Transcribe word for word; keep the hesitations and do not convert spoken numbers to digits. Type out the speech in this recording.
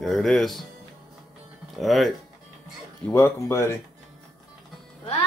There it is. All right. You're welcome, buddy.